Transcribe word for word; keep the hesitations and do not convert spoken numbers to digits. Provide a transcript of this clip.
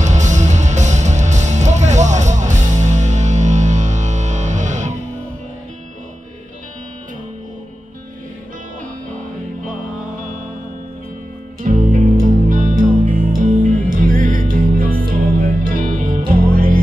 Kokeillaan! Jos olet.